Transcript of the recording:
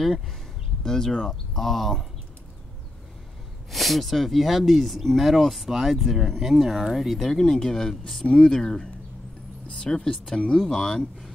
Those are all. So if you have these metal slides that are in there already, they're going to give a smoother surface to move on.